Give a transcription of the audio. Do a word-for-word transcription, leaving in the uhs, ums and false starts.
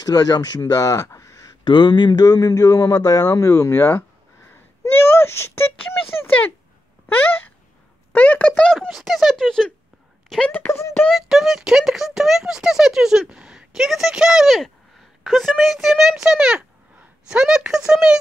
Yapıştıracağım şimdi ha. Dövmeyeyim dövmeyeyim diyorum ama dayanamıyorum ya. Ne o, şiddetçi misin sen? Ha? Dayak atarak mı stres atıyorsun? Kendi kızını döve döve, kendi kızını döverek mi stres atıyorsun? Gerizekalı. Kızımı ezdirmem sana. Sana kızımı.